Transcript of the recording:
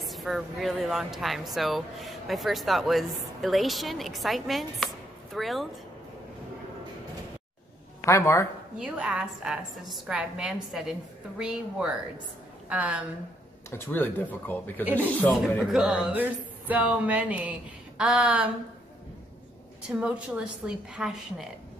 For a really long time. So my first thought was elation, excitement, thrilled. Hi, Mar. You asked us to describe Manstead in 3 words. It's really difficult because there's so many words. There's so many. Tumultuously passionate.